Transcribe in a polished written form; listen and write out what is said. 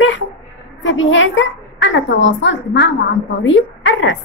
فبهذا أنا تواصلت معه عن طريق الرسم.